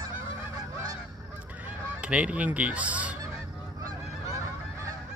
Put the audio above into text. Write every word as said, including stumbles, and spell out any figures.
Canadian geese.